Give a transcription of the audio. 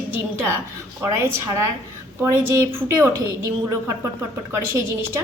ডিমটা কড়াইয়ে ছাড়ার পরে যে ফুটে ওঠে ডিমগুলো ফটফট ফটফট করে, সেই জিনিসটা।